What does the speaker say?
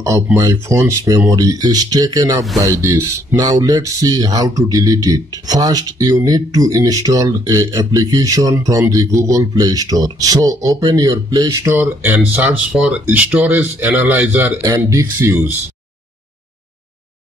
Of my phone's memory is taken up by this. Now let's see how to delete it. First, you need to install a application from the Google Play Store. So open your Play Store and search for Storage Analyzer and Disk Use.